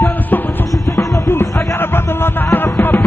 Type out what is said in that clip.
Got a super, so she's taking abuse. I got a brothel on the island for my.